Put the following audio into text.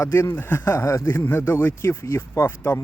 Один не долетів і впав там.